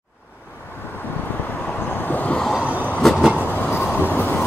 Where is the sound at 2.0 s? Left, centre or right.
Left.